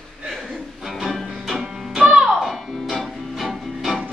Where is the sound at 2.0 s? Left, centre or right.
Centre.